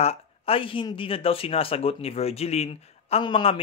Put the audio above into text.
Ay hindi na daw sinasagot ni Virgelyn ang mga